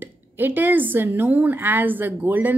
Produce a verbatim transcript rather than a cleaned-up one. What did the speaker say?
It is known as the golden.